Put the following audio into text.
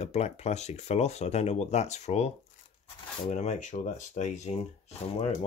Black plastic fell off, so I don't know what that's for. So I'm going to make sure that stays in somewhere. It